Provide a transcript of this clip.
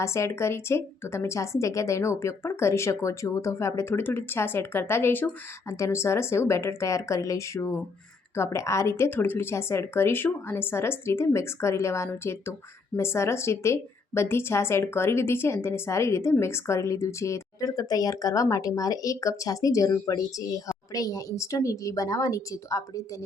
છાશ એડ કરી છે, તો તમે છાશની જગ્યાએ દહીંનો ઉપયોગ પણ કરી શકો છો. તો હવે આપણે થોડી થોડી છાશ એડ કરતા જઈશું અને તેનું સરસ એવું બેટર તૈયાર કરી લઈશું. તો આપણે આ રીતે થોડી થોડી છાશ એડ કરીશું અને સરસ રીતે મિક્સ કરી લેવાનું છે. તો મેં સરસ રીતે બધી છાશ એડ કરી લીધી છે અને તેને સારી રીતે મિક્સ કરી લીધું છે. બેટર તૈયાર કરવા માટે મારે 1 કપ છાશની જરૂર પડી છે. આપણે અહીંયા ઇન્સ્ટન્ટ ઇડલી બનાવવાની છે, તો આપણે તેને